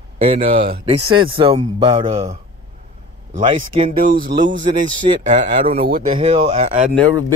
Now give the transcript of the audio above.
And they said something about light-skinned dudes losing and shit. I don't know what the hell. I never been.